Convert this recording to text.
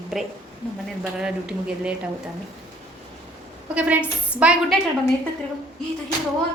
ಇಬ್ಬರೇ. ನಮ್ಮ ಮನೇಲಿ ಬರಲ್ಲ, ಡ್ಯೂಟಿ ಮುಗಿಯೋದು ಲೇಟ್ ಆಗುತ್ತೆ ಅಂದ್ರೆ. Okay friends, bye, good night. ಬಂದು ಎತ್ತತ್ತಿರು ಏ ತೆಗಿರೋ.